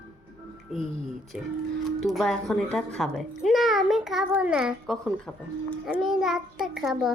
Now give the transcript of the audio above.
এই যে তুবা এখন এটা খাবে। না, আমি খাবো না। কখন খাবে? আমি রাতটা খাবো।